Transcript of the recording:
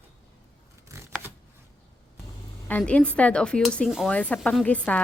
And instead of using oil sa panggisa,